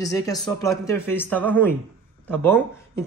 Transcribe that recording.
Dizer que a sua placa interface estava ruim, tá bom?